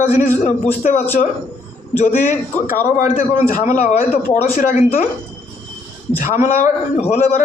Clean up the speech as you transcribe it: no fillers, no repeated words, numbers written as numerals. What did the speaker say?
জিনিস বুঝতে পারছো, যদি কারো বাড়িতে কোনো ঝামেলা হয় তো পড়োশিরা কিন্তু ঝামেলা হলে পরে।